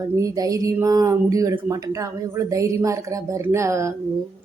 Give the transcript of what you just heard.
நீ தைரியமாக முடிவு எடுக்க மாட்டேன்ற, அவள் எவ்வளோ தைரியமாக இருக்கிறா பாருன்னு.